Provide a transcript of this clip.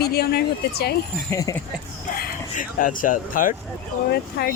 Millionaire হতে চাই। আচ্ছা, থার্ড? ওর থার্ড।